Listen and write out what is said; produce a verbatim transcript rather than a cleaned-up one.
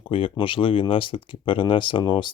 Як можливі наслідки перенесеного.